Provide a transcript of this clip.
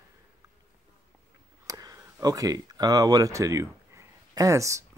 Okay, what I tell you. As